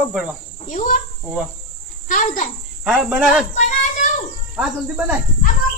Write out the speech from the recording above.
ભરવા. એવું હે? ઓવા. સારું તાન. હા, બનાવે. બનાવી દઉં. હા, જલ્દી બનાય. આ.